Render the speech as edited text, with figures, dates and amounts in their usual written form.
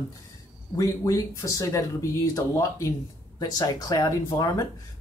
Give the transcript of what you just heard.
We foresee that it'll be used a lot in, let's say, a cloud environment.